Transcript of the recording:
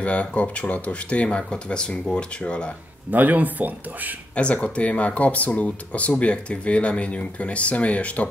Kapcsolatos témákat veszünk górcső alá. Nagyon fontos. Ezek a témák abszolút a szubjektív véleményünkön és személyes.